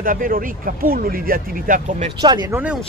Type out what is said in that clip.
Davvero ricca, pulluli di attività commerciali, e non è un